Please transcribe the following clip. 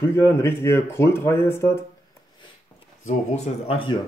Krüger, eine richtige Kultreihe ist das. So, wo ist das? Ah, hier.